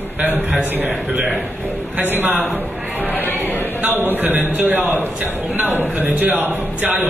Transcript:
还很开心哎，对不对？开心吗？那我们可能就要加油。